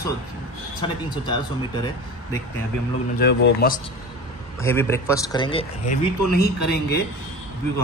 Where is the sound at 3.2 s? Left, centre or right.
Left.